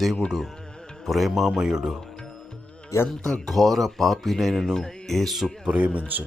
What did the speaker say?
దేవుడు ప్రేమామయుడు. ఎంత ఘోర పాపినైనను యేసు ప్రేమించు.